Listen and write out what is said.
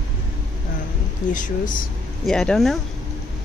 Yeshus. Yeah, I don't know.